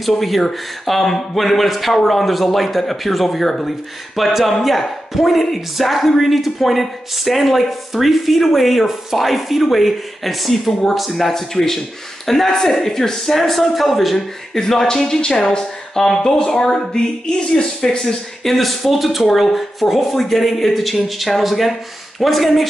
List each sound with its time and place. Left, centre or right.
0.0 s speech: centre
18.4 s speech: centre